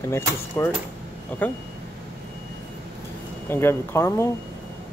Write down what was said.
An extra squirt. Okay. And grab your caramel.